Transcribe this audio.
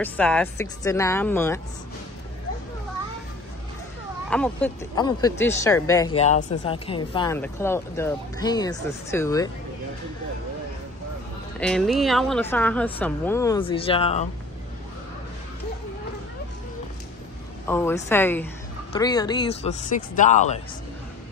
Size 6 to 9 months. I'm gonna put this shirt back, y'all, since I can't find the pants to it. And then I want to find her some onesies, y'all. Oh, it say 3 of these for $6.